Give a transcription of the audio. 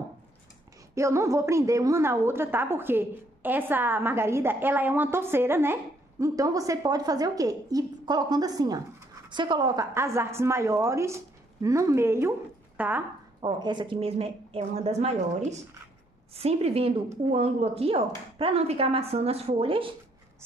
Eu não vou prender uma na outra, tá? Porque essa margarida, ela é uma torceira, né? Então, você pode fazer o quê? Ir colocando assim, ó. Você coloca as artes maiores no meio, tá? Ó, essa aqui mesmo é uma das maiores. Sempre vendo o ângulo aqui, ó, pra não ficar amassando as folhas.